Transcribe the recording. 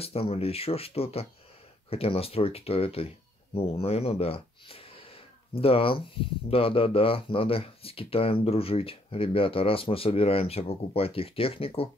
там или еще что-то. Хотя настройки-то этой, ну, наверное, да. Да, надо с Китаем дружить, ребята, раз мы собираемся покупать их технику.